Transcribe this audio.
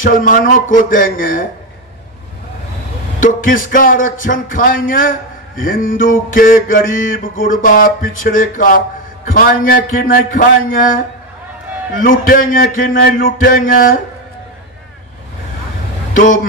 मुसलमानों को देंगे तो किसका आरक्षण खाएंगे? हिंदू के, गरीब गुरबा पिछड़े का खाएंगे कि नहीं खाएंगे? लूटेंगे कि नहीं लूटेंगे? तो।